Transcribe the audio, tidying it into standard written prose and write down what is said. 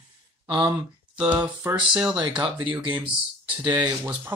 The first sale that I got video games today was probably